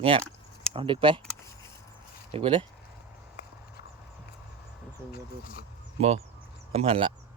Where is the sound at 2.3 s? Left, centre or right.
Right.